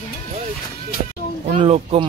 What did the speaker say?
उन लोग को।